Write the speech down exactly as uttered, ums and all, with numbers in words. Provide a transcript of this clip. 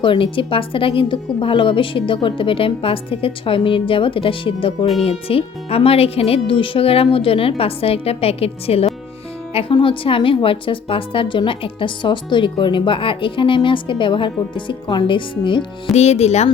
করে নিচ্ছি। পাস্তাটা কিন্তু খুব ভালোভাবে সিদ্ধ করতে হবে। এটা আমি পাঁচ থেকে ছয় মিনিট যাবত এটা সিদ্ধ করে নিয়েছি। আমার এখানে দুইশো গ্রাম ওজনের পাস্তার একটা প্যাকেট ছিল। এখন হচ্ছে আমি হোয়াইট সস পাস্তার জন্য একটা সস তৈরি করে নেব। আর এখানে আমি আজকে ব্যবহার করতেছি কনডেন্স মিল্ক। দিয়ে দিলাম।